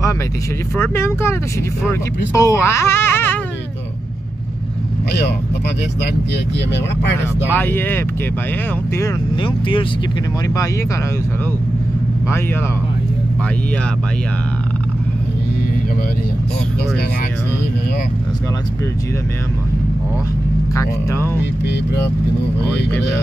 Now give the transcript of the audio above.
Ah, mas tem cheio de flor mesmo, cara. Tá cheio de flor aqui, porra. Aí, ó, dá pra ver a cidade inteira aqui, é a mesma parte da cidade. Bahia, é, porque Bahia é um terço, nem um terço aqui, porque nem mora em Bahia, cara. Bahia lá, ó. Bahia, Bahia. Aí, galerinha, top das galáxias aí, velho, ó. Das galáxias perdidas mesmo, ó. Ó, cactão. Ó, IP branco de novo aí, galera.